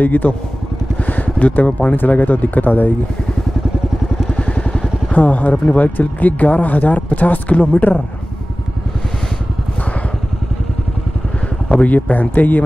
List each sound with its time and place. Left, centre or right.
0.0 s speech: left
4.3 s vehicle: centre
5.1 s speech: left
11.7 s speech: left